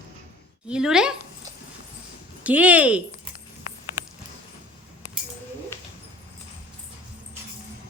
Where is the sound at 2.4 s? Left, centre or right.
Centre.